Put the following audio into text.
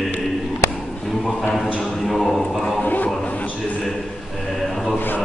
Un importante giardino barocco alla francese ad opera.